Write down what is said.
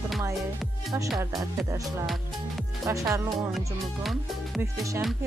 Kazandırmayı başardı arkadaşlar. Başarılı oyuncumuzun muhteşem.